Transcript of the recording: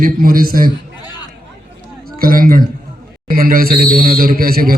दिलीप मोरे साहेब, कलांगण मंडळासाठी 2000 रुपये असे.